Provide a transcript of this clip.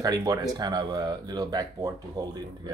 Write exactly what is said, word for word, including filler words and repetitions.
Cutting board as kind of a little backboard to hold it together.